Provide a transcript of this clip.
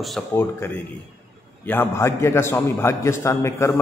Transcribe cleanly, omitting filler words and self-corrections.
Support करेगी। यहाँ भाग्य का स्वामी भाग्य स्थान में कर्म।